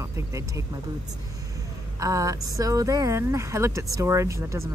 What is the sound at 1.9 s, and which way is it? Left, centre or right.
Speech, centre.